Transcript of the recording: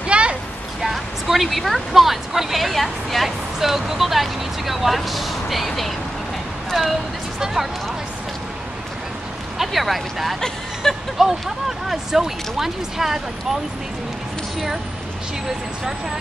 Yes. Yeah. Sigourney Weaver? Come on, Sigourney Weaver. Yes, yes. Okay, so Google that. You need to go watch Dave. Dave. Okay. So this is the park lot. I'd be all right with that. Oh, how about Zoe, the one who's had like all these amazing movies this year? She was in Star Trek.